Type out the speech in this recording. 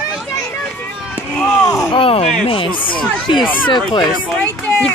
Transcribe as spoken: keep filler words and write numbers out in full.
Oh, man, she is so close. You